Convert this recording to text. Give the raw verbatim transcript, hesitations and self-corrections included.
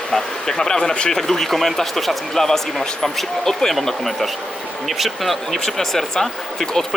Jak naprawdę napiszecie tak długi komentarz, to szacun dla was i wam, wam przypnę, odpowiem wam na komentarz. Nie przypnę, nie przypnę serca, tylko odpowiem.